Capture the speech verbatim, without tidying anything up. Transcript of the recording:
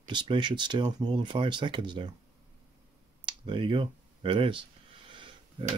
Display should stay on for more than five seconds now. There you go. It is. Uh,